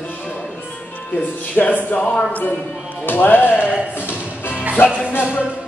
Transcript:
His shoulders, his chest, arms, and legs. Such an effort.